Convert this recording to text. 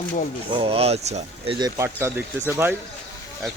ও আচ্ছা, এই যে পাটটা দেখতেছে ভাই।